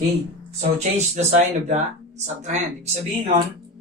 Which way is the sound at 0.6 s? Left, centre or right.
Right.